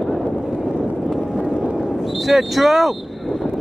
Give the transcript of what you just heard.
Sit, True.